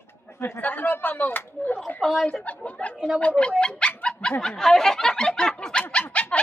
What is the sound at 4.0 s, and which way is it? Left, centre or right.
Dog, centre.